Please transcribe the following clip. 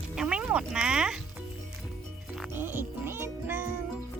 ยังไม่หมดนะ นี่อีกนิดนึง